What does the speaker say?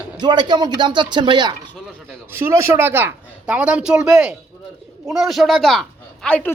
জোড়াটা কেমন কি দাম চাচ্ছেন ভাইয়া? 1600 টাকা। 1600 টাকা। দামাদাম চলবে? 1500 টাকা। আর একটু।